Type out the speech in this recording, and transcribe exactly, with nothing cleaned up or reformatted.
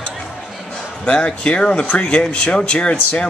Back here on the pregame show, Jared Sandler.